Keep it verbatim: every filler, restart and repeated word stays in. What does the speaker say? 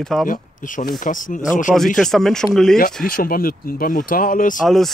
Haben. Ja, ist schon im Kasten. Ist Wir haben quasi Testament schon gelegt. Ja, liegt schon beim, beim Notar alles. Alles.